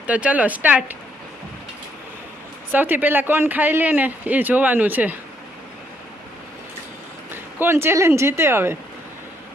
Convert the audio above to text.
તો ચલો સ્ટાર્ટ. સૌથી પહેલાં કોણ ખાઈ લે ને એ જોવાનું છે, કોણ ચેલેન્જ જીતે હવે.